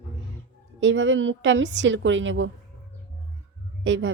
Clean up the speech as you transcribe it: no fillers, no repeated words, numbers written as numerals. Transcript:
এইভাবে মুখটা আমি সিল করে নেব এইভাবে।